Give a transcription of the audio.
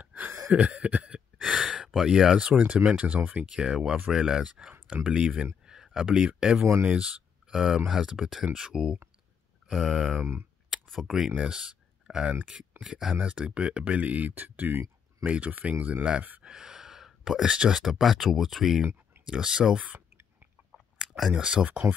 But yeah, I just wanted to mention something here, what I've realized and believe in. I believe everyone is has the potential for greatness and has the ability to do major things in life. But it's just a battle between yourself and your self-confidence.